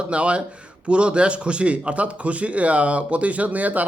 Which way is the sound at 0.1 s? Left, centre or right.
Right.